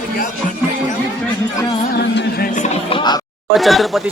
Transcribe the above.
Chhatrapati.